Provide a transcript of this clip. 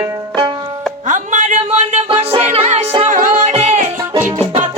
আমার মন বসে না শহরে, ইট।